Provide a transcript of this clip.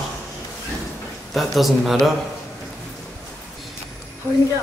That doesn't matter. How are we gonna get